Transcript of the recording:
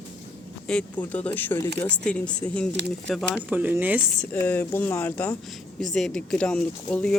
Evet, burada da şöyle göstereyim size, hindi müfe var. Polonez. Bunlar da 150 gramlık oluyor.